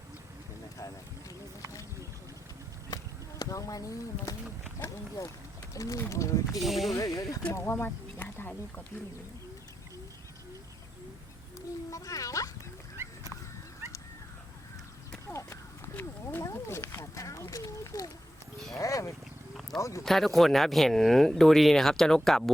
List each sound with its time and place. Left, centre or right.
2.9 s a sound: left
5.7 s speech: left
6.5 s speech: centre
6.9 s speech: left
7.6 s speech: left
11.9 s a child's voice: left
15.3 s horse: left
16.4 s speech: left
19.7 s speech: centre